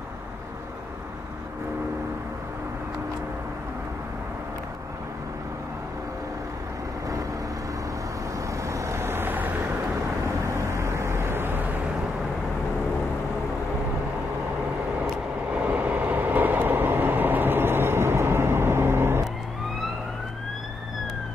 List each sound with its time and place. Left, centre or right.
8.5 s vehicle: right
10.2 s vehicle: right
15.0 s vehicle: centre; by 19.2 s right